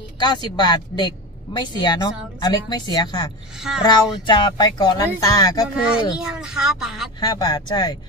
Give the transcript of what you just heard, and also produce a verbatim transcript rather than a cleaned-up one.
เก้าสิบ บาทเด็กไม่เสียเนาะอเล็กไม่เสียค่ะ เราจะไปเกาะลันตาก็คือ นี่มันห้าบาท ห้า บาทใช่